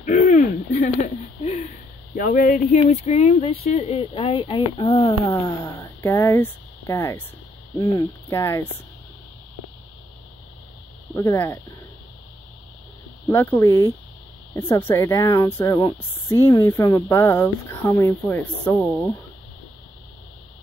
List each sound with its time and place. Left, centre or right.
0.0 s owl: left
0.8 s speech: left; by 8.6 s centre
11.1 s speech: centre
13.3 s speech: centre